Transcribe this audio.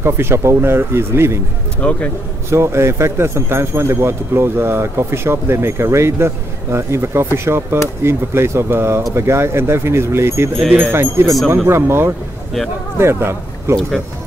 Coffee shop owner is living. Okay. So in fact, sometimes when they want to close a coffee shop, they make a raid in the coffee shop, in the place of a guy, and everything is related. And if they find even 1 gram more, they are done, closed. Okay.